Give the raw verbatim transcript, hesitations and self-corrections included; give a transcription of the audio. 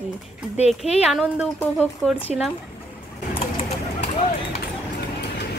দেখেই আনন্দ উপভোগ করছিলাম।